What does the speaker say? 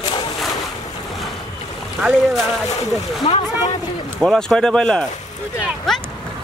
পলাশ কয়টা পাইলা?